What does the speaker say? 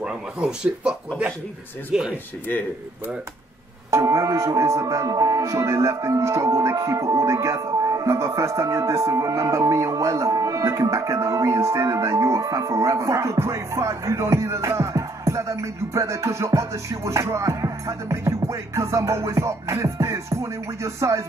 I'm like, oh shit, fuck with that. Shit, he been saying some crazy shit, yeah, but. Where is your Isabella? Sure they left and you struggle to keep it all together. Not the first time you're dissing, remember me and Weller. Looking back at the reinstated that you're a fan forever. Fuck a grade 5, you don't need a lie. Glad I made you better cause your other shit was dry. Had to make you wait cause I'm always uplifting. Scrawny with your size.